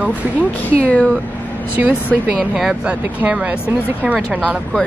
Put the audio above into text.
So freaking cute. She was sleeping in here, but the camera, as soon as the camera turned on, of course,